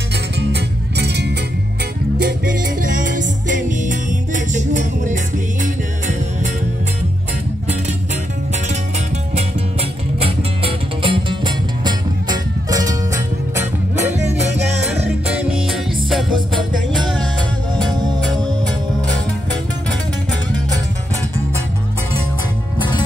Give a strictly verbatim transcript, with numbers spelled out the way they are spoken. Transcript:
Te penetraste mi pecho como una espina. No he de negar que mis ojos por ti han llorado.